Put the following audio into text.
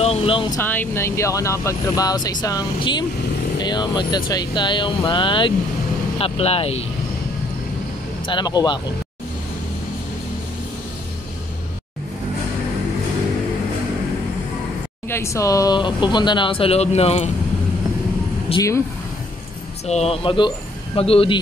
Long, long time na hindi ako nakapagtrabaho sa isang gym. Ngayon, magta-try tayong mag-apply. Sana makuha ko. Guys, so pupunta na ako sa loob ng gym. So, mag-audition.